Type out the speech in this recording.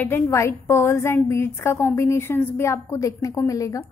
Red and white pearls and beads का combinations भी आपको देखने को मिलेगा।